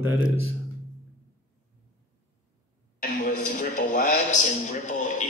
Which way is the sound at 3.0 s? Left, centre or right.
Left.